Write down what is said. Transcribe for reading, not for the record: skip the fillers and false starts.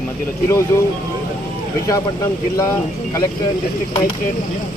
ఈరోజు విశాఖపట్నం జిల్లా collector and district magistrate.